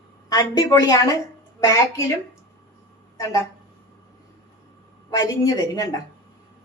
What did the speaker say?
അടിപൊളിയാണ്. ബാക്കിലും കണ്ട വലിഞ്ഞു തരും കണ്ട.